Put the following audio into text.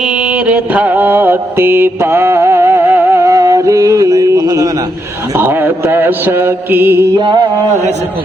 থাকতে পারে, হতাশা কি আর।